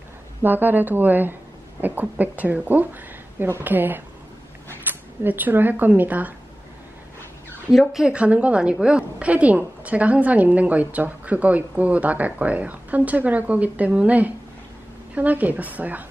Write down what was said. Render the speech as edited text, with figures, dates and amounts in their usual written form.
마가렛 호엘 에코백 들고 이렇게 외출을 할 겁니다. 이렇게 가는 건 아니고요. 패딩, 제가 항상 입는 거 있죠. 그거 입고 나갈 거예요. 산책을 할 거기 때문에 편하게 입었어요.